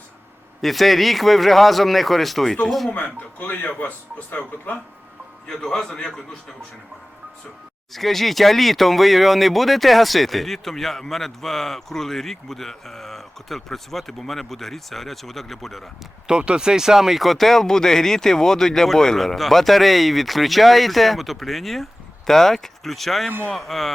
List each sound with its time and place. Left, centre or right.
0.6 s speech: centre
2.9 s speech: left
5.5 s a man's voice: centre
7.9 s speech: centre
16.2 s speech: centre